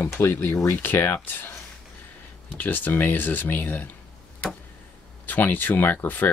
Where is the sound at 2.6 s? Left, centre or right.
Left.